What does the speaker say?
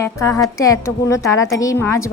একা হাতে এতগুলো তাড়াতাড়ি মাছ।